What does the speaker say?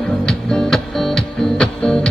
(no speech)